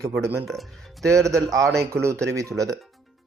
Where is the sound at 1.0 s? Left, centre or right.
Right.